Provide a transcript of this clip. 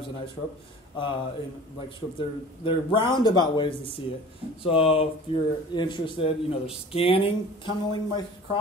A microscope. In microscope, they're roundabout ways to see it. So if you're interested, you know, there's scanning tunneling microscopy.